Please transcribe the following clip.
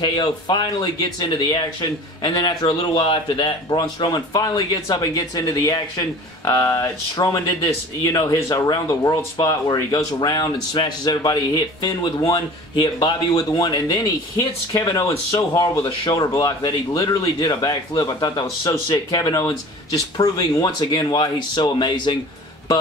KO finally gets into the action, and then after a little while after that, Braun Strowman finally gets up and gets into the action. Strowman did this, you know, his around the world spot where he goes around and smashes everybody. He hit Finn with one, he hit Bobby with one, and then he hits Kevin Owens so hard with a shoulder block that he literally did a backflip. I thought that was so sick. Kevin Owens just proving once again why he's so amazing.